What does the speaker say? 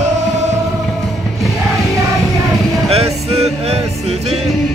SSG.